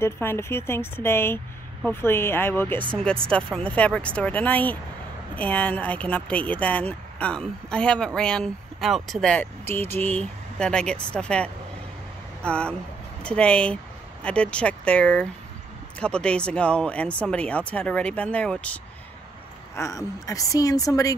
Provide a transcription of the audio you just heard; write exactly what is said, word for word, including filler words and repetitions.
Did find a few things today. Hopefully I will get some good stuff from the fabric store tonight and I can update you then. Um, I haven't ran out to that D G that I get stuff at um, today. I did check there a couple days ago and somebody else had already been there, which um, I've seen somebody